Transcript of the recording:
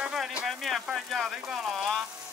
饭，一盘面，半价推广了啊！